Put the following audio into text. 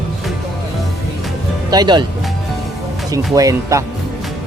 Ito, idol. 50.